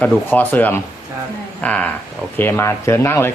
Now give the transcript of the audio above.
กระดูกคอเสื่อม ครับ โอเคมาเชิญนั่งเลย